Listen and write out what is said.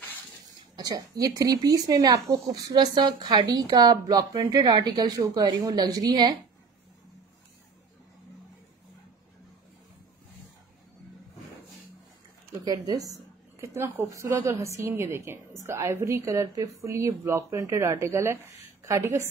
अच्छा, ये 3 पीस में मैं आपको खूबसूरत सा खाड़ी का block printed article show कर रही हूँ, लग्जरी है। Look at this, कितना खूबसूरत और हसीन। ये देखें, इसका आइवरी कलर पे फुल ये block printed article है। खाड़ी का।